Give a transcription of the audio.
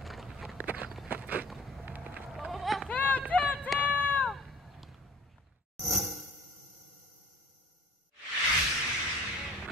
2, 2, 2.